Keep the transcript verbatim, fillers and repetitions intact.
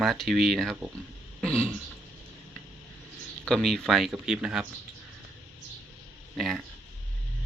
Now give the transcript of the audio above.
Smart ที วี นะครับผม ก็มีไฟกระพริบนะครับ เนี่ย